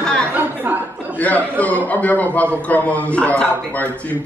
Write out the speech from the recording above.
Yeah, so on behalf of House of Commons, my team.